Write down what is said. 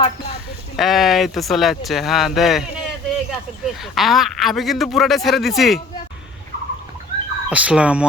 এই তো চলে যাচ্ছে। হ্যাঁ দে, আমি কিন্তু পুরোটাই ছেড়ে দিছি। আসসালামু।